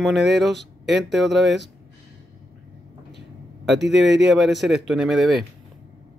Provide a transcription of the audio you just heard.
Monederos, enter otra vez. A ti debería aparecer esto en MDB.